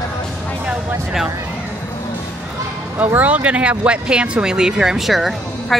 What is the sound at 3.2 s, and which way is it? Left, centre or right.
Speech, right.